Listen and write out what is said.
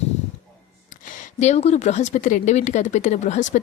దేవగురు బృహస్పతి రెండవ ఇంటికి అధిపతి బృహస్పతి.